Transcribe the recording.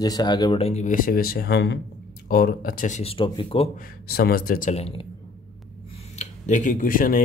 जैसे आगे बढ़ेंगे वैसे वैसे हम और अच्छे से इस टॉपिक को समझते चलेंगे। देखिए क्वेश्चन है।